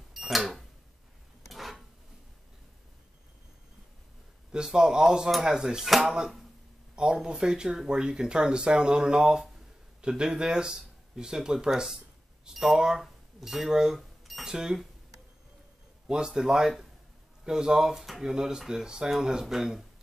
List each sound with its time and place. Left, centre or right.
0.1 s cash register: centre
1.5 s a sound: centre
4.5 s speech: centre
7.0 s speech: centre
16.1 s speech: centre